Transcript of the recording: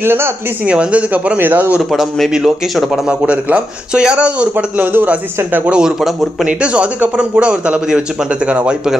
இல்லைன்னா அட்லீஸ்ட் இங்கே வந்ததுக்கப்புறம் ஏதாவது ஒரு படம், மேபி லோகேஷோட படமாக கூட இருக்கலாம். ஸோ யாராவது ஒரு படத்தில் வந்து ஒரு அசிஸ்டண்ட்டாக கூட ஒரு படம் ஒர்க் பண்ணிட்டு, ஸோ அதுக்கப்புறம் கூட அவர் தளபதியை வச்சு பண்ணுறதுக்கான வாய்ப்புகள்.